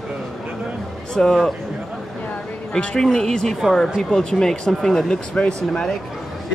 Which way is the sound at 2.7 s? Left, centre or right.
Left.